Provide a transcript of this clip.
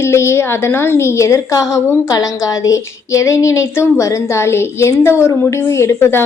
இல்லையே. அதனால் நீ எதற்காகவும் கலங்காதே, எதை நினைத்தும் வருந்தாதே. எந்த ஒரு முடிவு எடுப்பதாக.